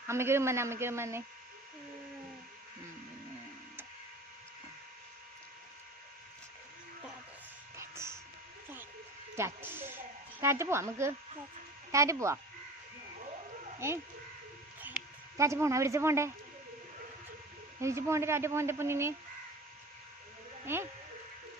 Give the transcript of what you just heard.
അമ്മയ്ക്കൊരു ഉമ്മന്നെ, അമ്മയ്ക്കൊരു ഉമ്മന്നെ. ടാറ്റ പോവാ നമുക്ക്. ടാറ്റ പോവാ. ഏ, ടാറ്റ പോണ? എവിടേക്ക് പോണ്ടേ? എവിടേക്ക് പോണ്ടേ? ടാറ്റ പോണ്ടേ പൊന്നിനെ? ഏ.